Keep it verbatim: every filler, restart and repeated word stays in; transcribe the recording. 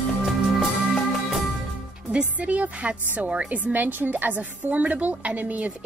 The city of Hatzor is mentioned as a formidable enemy of